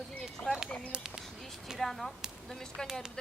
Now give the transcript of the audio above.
Godzinie 4 minut 30 rano do mieszkania Rudego.